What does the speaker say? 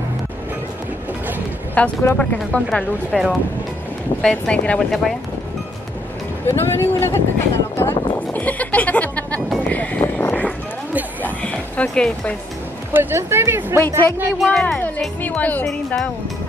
Está oscuro porque es contra luz, pero it's nice. La vuelta para allá. Yo no veo ninguna gente tan alocada como Ok, pues. Pues yo estoy disfrutando. Wait, take me one. Take me one sitting down.